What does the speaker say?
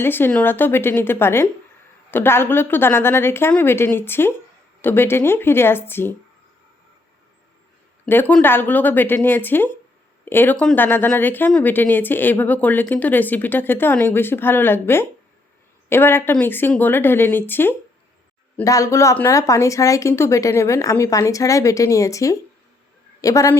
শিলনোড়াতেও বেটে নিতে পারেন। তো ডালগুলো একটু দানা দানা রেখে আমি বেটে নিচ্ছি। তো বেটে নিয়ে ফিরে আসছি। দেখুন, ডালগুলোকে বেটে নিয়েছি, এরকম দানা দানা রেখে আমি বেটে নিয়েছি। এইভাবে করলে কিন্তু রেসিপিটা খেতে অনেক বেশি ভালো লাগবে। এবার একটা মিক্সিং বলে ঢেলে নিচ্ছি। ডালগুলো আপনারা পানি ছাড়াই কিন্তু বেটে নেবেন, আমি পানি ছাড়াই বেটে নিয়েছি। এবার আমি